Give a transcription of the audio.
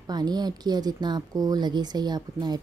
पानी ऐड किया, जितना आपको लगे सही आप उतना ऐड।